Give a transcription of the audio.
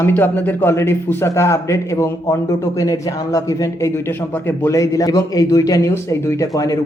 আমি তো আপনাদেরকে অলরেডি ফুসাকা আপডেট এবং অন্ডো টোকেনের যে আনলক ইভেন্ট এই দুইটা সম্পর্কে বলেই দিলাম এবং এই দুইটা নিউজ এই দুইটা কয়েনের।